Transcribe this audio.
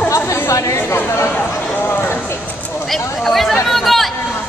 Muffin butter. Where's everyone going?